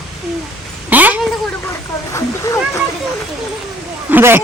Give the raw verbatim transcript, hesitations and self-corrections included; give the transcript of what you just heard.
ഏ? അതെ.